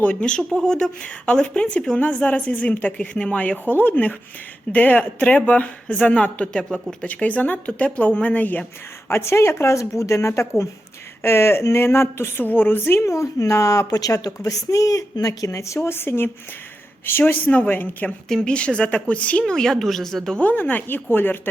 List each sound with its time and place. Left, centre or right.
0.0 s a woman's voice: left
5.6 s a woman's voice: left
7.1 s a woman's voice: left
9.0 s speech: left
11.2 s speech: left
12.5 s speech: left
13.0 s speech: left
15.3 s speech: left
18.3 s speech: centre
18.5 s a woman's voice: left
19.5 s speech: centre
20.4 s speech: left